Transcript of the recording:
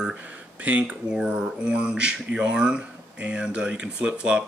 Pink or orange yarn, and you can flip-flop.